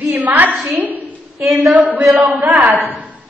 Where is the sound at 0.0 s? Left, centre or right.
Right.